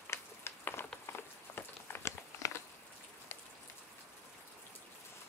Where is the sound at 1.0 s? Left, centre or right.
Left.